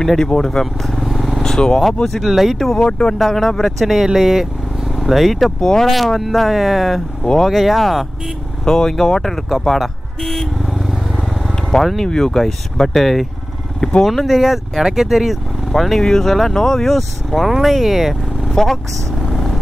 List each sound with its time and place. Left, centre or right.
0.3 s speech: centre
1.0 s vehicle: centre
1.5 s speech: centre
2.2 s speech: centre
2.8 s speech: centre
3.2 s speech: centre
3.8 s speech: centre
5.6 s speech: centre
5.9 s speech: centre
8.6 s speech: centre
11.8 s speech: centre
15.7 s speech: centre
18.5 s speech: centre